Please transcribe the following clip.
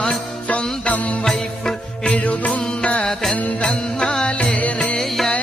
സ്വന്തം വൈഫ് എഴുതുന്നതെന്തെന്നാലേറെ.